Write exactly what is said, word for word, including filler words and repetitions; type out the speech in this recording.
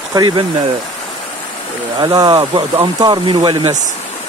تقريبا على بعد أمتار من والماس.